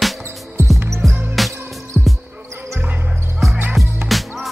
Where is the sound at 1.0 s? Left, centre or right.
Centre.